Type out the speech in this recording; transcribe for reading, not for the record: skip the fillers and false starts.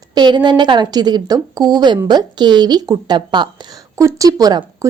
പേര് തന്നെ കണക്ട് ചെയ്ത് കിട്ടും. Kuvempu KV Kuttappa. Kuttippuram.